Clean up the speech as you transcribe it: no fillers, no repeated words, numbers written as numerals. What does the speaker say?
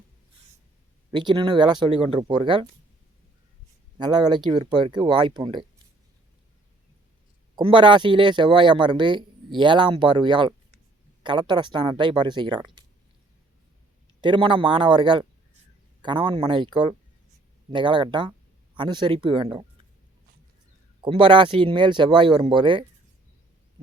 விற்கணும்னு விலை சொல்லி கொண்டிருப்பவர்கள் நல்ல விலைக்கு விற்பதற்கு வாய்ப்புண்டு. கும்பராசியிலே செவ்வாய் அமர்ந்து ஏழாம் பார்வையால் கலத்தரஸ்தானத்தை பரிசு செய்கிறார். திருமணமானவர்கள் கணவன் மனைவிக்குள் இந்த காலகட்டம் அனுசரிப்பு வேண்டும். கும்பராசியின் மேல் செவ்வாய் வரும்போது.